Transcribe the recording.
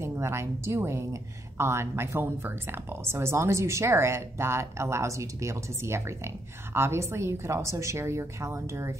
That I'm doing on my phone, for example. So as long as you share it, that allows you to be able to see everything. Obviously, you could also share your calendar if